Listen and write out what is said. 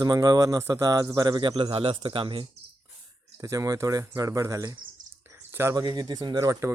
मंगळवार नसता तर आज बऱ्यापैकी आपलं झालं असतं काम हे, त्याच्यामुळे थोडे गडबड झाले. चार बाकी किती सुंदर वाटतं.